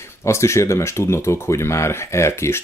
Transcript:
Azt is érdemes tudnotok, hogy már elkést.